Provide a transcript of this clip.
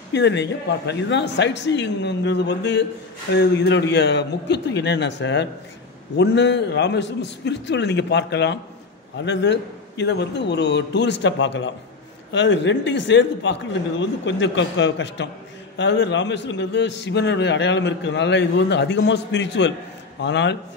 இதை நீங்கள் பார்க்கலாம். இதுதான் சைட் சீயிங்கிறது வந்து இதனுடைய முக்கியத்துவம் என்னென்னா சார், ஒன்று ராமேஸ்வரம் ஸ்பிரிச்சுவலை நீங்கள் பார்க்கலாம், அல்லது இதை வந்து ஒரு டூரிஸ்ட்டாக பார்க்கலாம். அதாவது ரெண்டையும் சேர்த்து பார்க்குறதுங்கிறது வந்து கொஞ்சம் கஷ்டம். அதாவது ராமேஸ்வரங்கிறது சிவனுடைய அடையாளம் இருக்கிறதுனால இது வந்து அதிகமாக ஸ்பிரிச்சுவல். ஆனால்